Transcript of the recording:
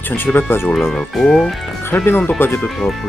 2700까지 올라가고, 칼빈 온도까지도 더.